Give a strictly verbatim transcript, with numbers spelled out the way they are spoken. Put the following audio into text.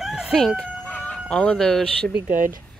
I think all of those should be good.